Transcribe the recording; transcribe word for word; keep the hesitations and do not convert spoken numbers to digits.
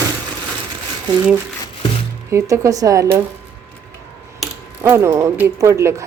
आणि हे- हे तर कसं आलं? अ नो, गे- पडलं.